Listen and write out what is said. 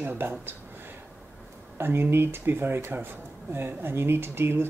Belt. And you need to be very careful, and you need to deal with